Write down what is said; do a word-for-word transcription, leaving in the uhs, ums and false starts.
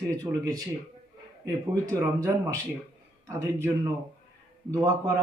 থেকে চলে গেছে এই পবিত্র রমজান মাসে, তাদের জন্য দোয়া করা।